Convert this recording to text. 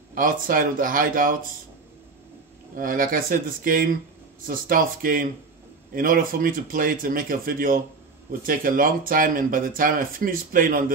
Outside of the hideouts. Like I said, this game is a stealth game. In order for me to play it and make a video would take a long time, and by the time I finish playing on